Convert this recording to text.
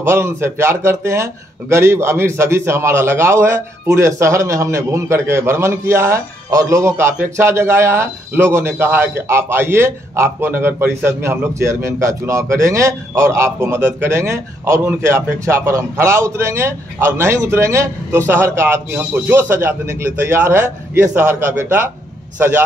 वर्ण से प्यार करते हैं, गरीब अमीर सभी से हमारा लगाव है। पूरे शहर में हमने घूम करके भ्रमण किया है और लोगों का अपेक्षा जगाया है। लोगों ने कहा है कि आप आइए, आपको नगर परिषद में हम लोग चेयरमैन का चुनाव करेंगे और आपको मदद करेंगे और उनके अपेक्षा पर हम खड़ा उतरेंगे और नहीं उतरेंगे तो शहर का आदमी हमको जो सजा देने के लिए तैयार है, ये शहर का बेटा सजा।